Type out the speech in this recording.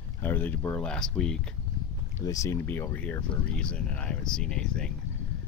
Or they were last week. They seem to be over here for a reason, and I haven't seen anything.